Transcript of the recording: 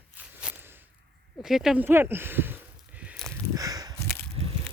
โอเคจ้าเพื่อน